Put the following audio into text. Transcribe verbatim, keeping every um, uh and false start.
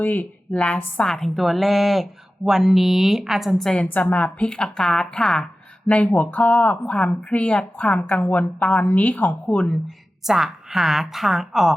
และศาสตร์แห่งตัวเลข วันนี้อาจารย์เจนจะมา pick a card ค่ะ ในหัวข้อความเครียดความกังวลตอนนี้ของคุณ จะหาทางออก